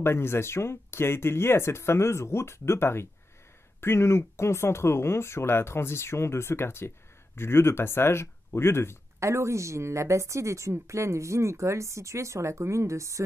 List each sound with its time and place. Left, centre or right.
0.0 s speech: left
9.2 s speech: right